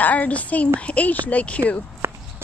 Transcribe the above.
Are the same age like you.